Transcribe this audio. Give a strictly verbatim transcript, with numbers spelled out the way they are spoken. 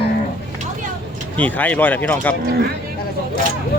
นี่ขายเรียบร้อยแล้วพี่น้องครับ